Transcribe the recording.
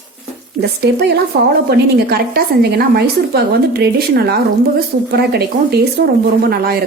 இந்த ஸ்டெப்பை எல்லாம் ஃபாலோ பண்ணி நீங்கள் கரெக்டாக செஞ்சீங்கன்னா மைசூர் பாக் வந்து ட்ரெடிஷ்னலாக ரொம்பவே சூப்பராக கிடைக்கும். டேஸ்ட்டும் ரொம்ப ரொம்ப நல்லா இருக்கும்.